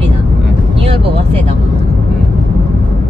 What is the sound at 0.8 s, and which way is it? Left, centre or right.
Speech, centre.